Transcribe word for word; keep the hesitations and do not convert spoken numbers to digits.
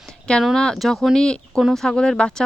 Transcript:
কেননা যখনই কোনো ছাগলের বাচ্চা।